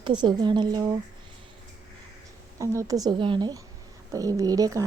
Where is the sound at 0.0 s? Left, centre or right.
Centre.